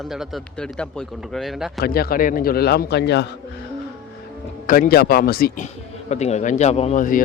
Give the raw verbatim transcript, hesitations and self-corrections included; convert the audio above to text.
அந்த இடத்த தேடி தான் போய் கொண்டிருக்கிறேன். ஏன்னா கஞ்சா கடைன்னு சொல்லலாம், கஞ்சா கஞ்சா ஃபார்மசி பார்த்தீங்களா? கஞ்சா ஃபார்மசி.